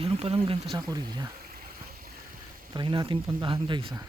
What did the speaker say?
Meron palang ganito sa Korea. Try natin puntahan, guys, ha.